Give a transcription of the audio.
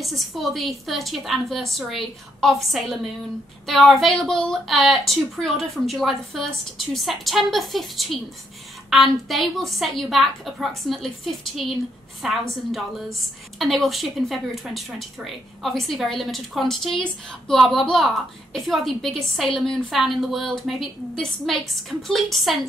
This is for the 30th anniversary of Sailor Moon. They are available to pre-order from July the 1st to September 15th, and they will set you back approximately $15,000, and they will ship in February 2023. Obviously very limited quantities, blah blah blah. If you are the biggest Sailor Moon fan in the world, maybe this makes complete sense.